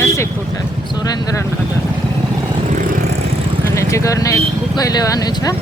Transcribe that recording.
80 ફૂટ, સુરેન્દ્રનગર. અને જીગરને એક બુક લેવાની છે.